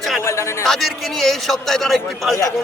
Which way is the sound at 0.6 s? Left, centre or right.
Centre.